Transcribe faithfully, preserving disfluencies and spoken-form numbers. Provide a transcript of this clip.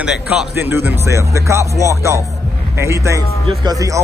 That cops didn't do themselves. The cops walked off, and he thinks just because he owns.